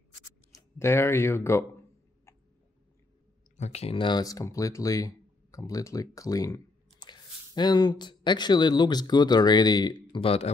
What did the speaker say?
There you go. Okay, now it's completely, completely clean. And actually it looks good already, but I